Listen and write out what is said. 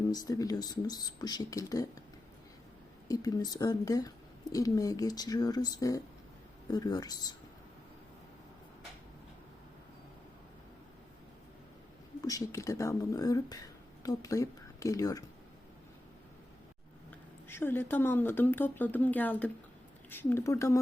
Biliyorsunuz bu şekilde ipimiz önde, ilmeğe geçiriyoruz ve örüyoruz. Bu şekilde ben bunu örüp toplayıp geliyorum. Şöyle tamamladım, topladım, geldim. Şimdi burada